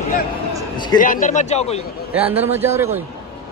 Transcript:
ये अंदर मत जाओ कोई. ये अंदर मत जाओ रे कोई.